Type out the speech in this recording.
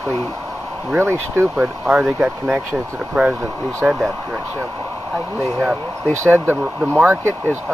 Really stupid, or they got connections to the president. And he said that pure and simple. Are you serious? They said the market is